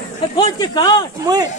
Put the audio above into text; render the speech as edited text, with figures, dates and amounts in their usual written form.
ଏ ଭୋଜ କେ କାଁ? ମୁଇଁ।